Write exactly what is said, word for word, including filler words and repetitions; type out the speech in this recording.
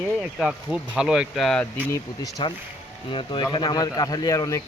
একটা খুব ভালো একটা দিনী প্রতিষ্ঠান। উম, তো এখানে আমার কাঠালিয়ার অনেক।